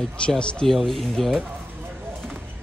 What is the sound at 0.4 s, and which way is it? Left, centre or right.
Speech, left.